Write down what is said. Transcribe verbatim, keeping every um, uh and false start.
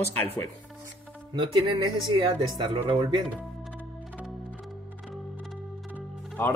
Al fuego. No tiene necesidad de estarlo revolviendo. Ahora.